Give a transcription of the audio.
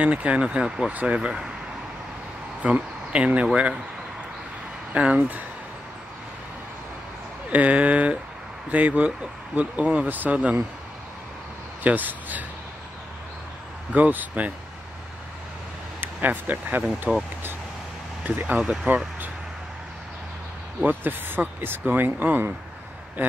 Any kind of help whatsoever from anywhere. And they will all of a sudden just ghost me after having talked to the other part. What the fuck is going on?